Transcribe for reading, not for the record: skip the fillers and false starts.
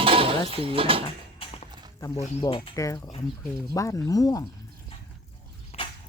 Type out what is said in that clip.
สรศรีนะคะ ตำบลบ่อแก้วอำเภอบ้านม่วง